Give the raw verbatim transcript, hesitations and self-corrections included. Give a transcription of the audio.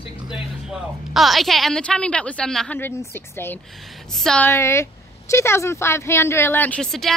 sixteen as well. Oh, okay, and the timing belt was done at a hundred and sixteen. So, two thousand five Hyundai Elantra sedan.